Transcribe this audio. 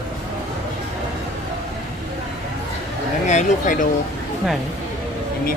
นั่นไงรูปไคโด ไหน มี